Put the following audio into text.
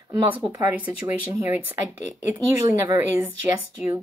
A multiple party situation here. It usually never is just you.